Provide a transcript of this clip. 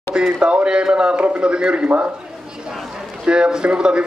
Ότι τα όρια είναι ένα ανθρώπινο δημιούργημα και από τη στιγμή που τα